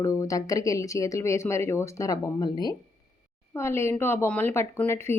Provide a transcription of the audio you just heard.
దగ్గరికి వెళ్ళి చేతులు వేసి మరీ చూస్తున్నారు ఆ బొమ్మల్ని. వాళ్ళు ఏంటో ఆ బొమ్మల్ని పట్టుకున్నట్టు ఫీల్.